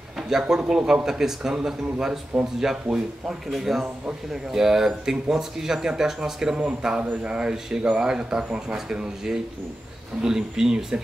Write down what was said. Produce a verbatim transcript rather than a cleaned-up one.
De acordo com o local que está pescando, nós temos vários pontos de apoio. Olha que legal, olha que legal. Que é, tem pontos que já tem até a churrasqueira montada, já ele chega lá, já está com a churrasqueira no jeito, tudo limpinho, sempre.